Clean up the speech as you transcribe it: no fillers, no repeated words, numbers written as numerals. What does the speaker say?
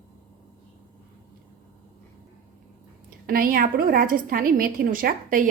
અને અહીંયા આપણું રાજસ્થાની મેથીનું શાક તૈયાર.